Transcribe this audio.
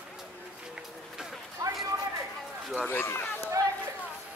You are ready.